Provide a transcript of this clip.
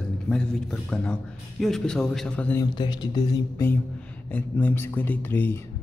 Aqui mais um vídeo para o canal. E hoje, pessoal, eu vou estar fazendo um teste de desempenho no M53.